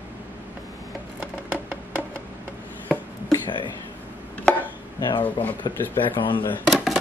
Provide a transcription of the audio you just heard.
Okay, now we're going to put this back on the